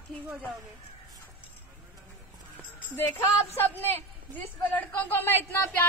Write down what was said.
ठीक हो जाओगे। देखा आप सबने, जिस लड़कों को मैं इतना प्यार।